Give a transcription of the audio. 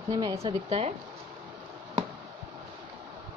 दिखने में ऐसा दिखता है।